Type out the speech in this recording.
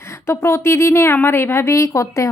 তো প্রতিদিনে আমার এভাবেই করতে।